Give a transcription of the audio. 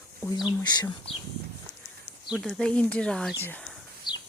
Uyumuşum. Burada da incir ağacı.